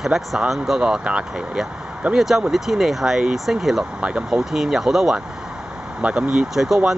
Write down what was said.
Quebec 省嗰個假期嚟嘅。咁呢個週末啲天氣係星期六唔係咁好天，有好多雲，唔係咁熱，最高溫。